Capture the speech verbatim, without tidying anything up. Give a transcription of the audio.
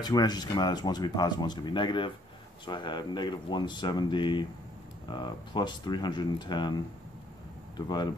Two answers come out as one's gonna be positive, one's gonna be negative. So I have negative one seventy uh, plus three hundred ten divided